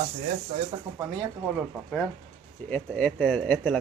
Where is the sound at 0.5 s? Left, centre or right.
Right.